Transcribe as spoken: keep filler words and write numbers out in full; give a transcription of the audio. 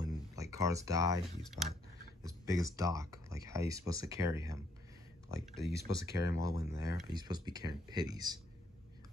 When like cars die, he's about as big as Doc. Like, how are you supposed to carry him? Like, are you supposed to carry him all the way in there? Are you supposed to be carrying pitties?